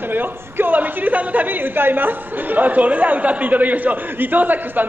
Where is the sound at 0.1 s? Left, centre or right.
Right.